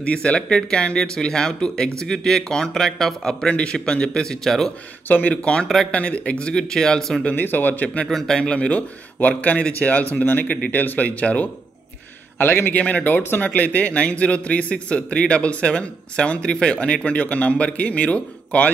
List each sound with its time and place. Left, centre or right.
0.0 s speech: centre
5.0 s speech: left
5.3 s speech: centre
7.3 s a man's voice: left
8.1 s a man's voice: centre
8.5 s a man's voice: left
12.4 s a man's voice: left
12.7 s a man's voice: left